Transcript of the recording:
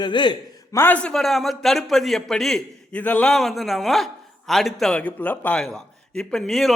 மாசுபடாமல் தடுப்பது எப்படி, இதெல்லாம் வந்து நாம் அடுத்த வகுப்பில் பார்க்கலாம். இப்போ நீர்.